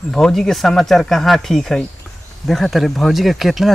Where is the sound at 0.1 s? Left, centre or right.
Centre.